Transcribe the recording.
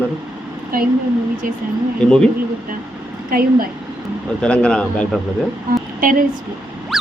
కయ్యూంబాయ్ movie చేశాను. ఏ movie? Gutta కయ్యూంబాయ్. Telangana బ్యాక్డ్రాప్లో. Terrorist.